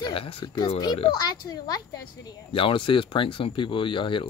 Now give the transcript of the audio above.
That's a good idea. People actually like those videos. Y'all want to see us prank some people? Y'all hit